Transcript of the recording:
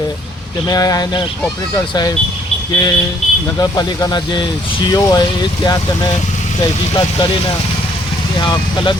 તમે એને કોર્પોરેટર સાહેબ કે નગરપાલિકાના જે સીઓ હોય એ ત્યાં તમે તહેકીકાત કરીને ત્યાં કલમ.